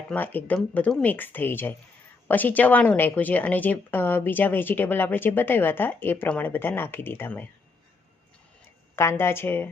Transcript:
એકદમ બધું મિક્સ થઈ જાય. પછી ચવાણું નાખ્યું છે અને જે બીજા વેજીટેબલ આપણે જે બતાવ્યા હતા એ પ્રમાણે બધા નાખી દીધા મેં. કાંદા છે.